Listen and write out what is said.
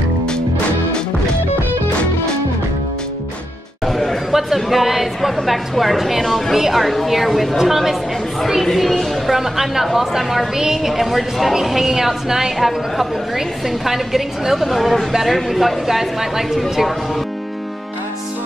What's up, guys? Welcome back to our channel. We are here with Thomas and Stacy from I'm Not Lost, I'm RVing, and we're just gonna be hanging out tonight, having a couple drinks and kind of getting to know them a little bit better. And we thought you guys might like to too.